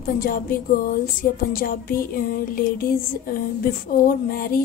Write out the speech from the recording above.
Punjabi girls या Punjabi ladies before marriage.